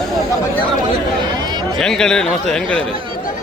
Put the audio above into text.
ಹೆಂಗೆ ಕೇಳಿರಿ? ನಮಸ್ತೆ, ಹೆಂಗೆ ಕೇಳಿರಿ?